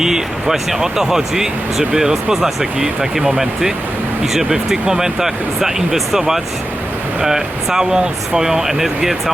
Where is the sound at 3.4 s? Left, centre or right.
Centre.